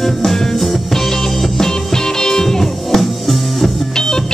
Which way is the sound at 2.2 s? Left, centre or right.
Centre.